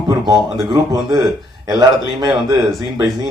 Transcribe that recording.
இருப்போம். அந்த குரூப் வந்து எல்லா இடத்துலையுமே வந்து scene by scene.